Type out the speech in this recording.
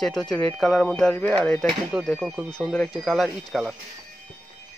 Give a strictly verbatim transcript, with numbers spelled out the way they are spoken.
এটা হচ্ছে রেড কালারের মধ্যে আসবে। আর এটা কিন্তু দেখুন খুবই সুন্দর একটি কালার, ইট কালার।